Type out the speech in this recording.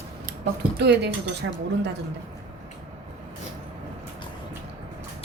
막 독도에 대해서도 잘 모른다던데.